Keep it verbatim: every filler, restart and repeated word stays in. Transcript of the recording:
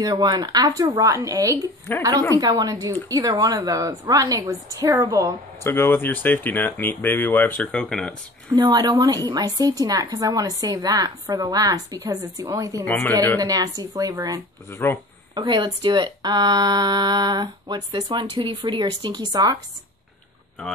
Either one. After rotten egg, I don't Yeah, going. think I want to do either one of those. Rotten egg was terrible. So go with your safety net and eat baby wipes or coconuts. No, I don't want to eat my safety net because I want to save that for the last because it's the only thing that's getting the nasty flavor in. Let's just roll. Okay, let's do it. Uh, what's this one? Tutti Frutti or Stinky Socks?